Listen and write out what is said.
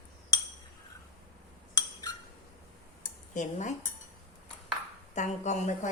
เห็นไหม ตั้งกล้องไม่ค่อย